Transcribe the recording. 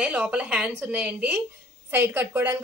లోపల హ్యాండ్స్ ఉన్నాయండి. సైడ్ కట్టుకోవడానికి.